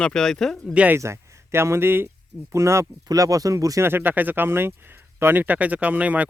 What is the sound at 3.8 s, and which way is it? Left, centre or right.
Speech, right.